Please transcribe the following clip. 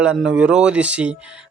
ವಿರೋಧಿಸಿ.